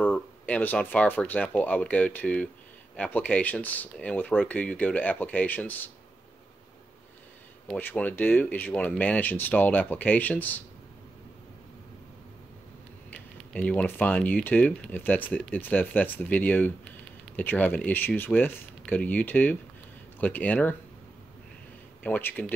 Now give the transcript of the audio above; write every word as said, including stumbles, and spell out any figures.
For Amazon Fire, for example, I would go to Applications, and with Roku you go to Applications. And what you're gonna do is you're gonna manage installed applications, and you wanna find YouTube. If that's the if that, if that's the video that you're having issues with, go to YouTube, click Enter, and what you can do